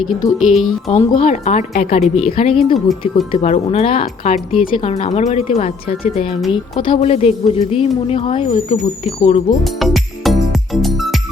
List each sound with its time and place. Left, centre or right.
0.3 s speech: centre
0.9 s speech: left
9.6 s music: centre